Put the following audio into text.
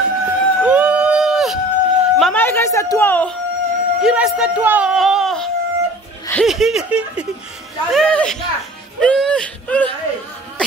Ouh. Maman, il reste toi. Oh. Il reste toi. Oh.